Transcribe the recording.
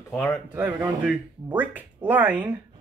Pirate. Today we're going to do Brick Lane.